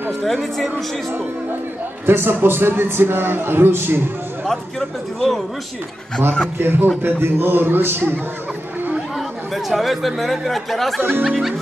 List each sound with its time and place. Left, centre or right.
0.2 s speech: centre
2.0 s a man's voice: right
4.5 s speech: centre
6.6 s a man's voice: right
9.1 s speech: centre